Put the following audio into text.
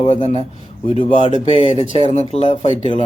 അതുപോലെ തന്നെ ഒരുപാട് പേര് ചേർന്നിട്ടുള്ള ഫൈറ്റുകളാണ്.